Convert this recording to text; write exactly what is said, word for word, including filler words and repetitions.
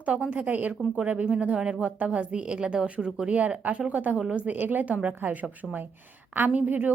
তখন থেকে এরকম করে বিভিন্ন ধরনের ভর্তা ভাজি এগুলা দেওয়া শুরু করি। আর আসল কথা হলো যে এগুলাই তো আমরা খাই সব সময়। আমি ভিডিও।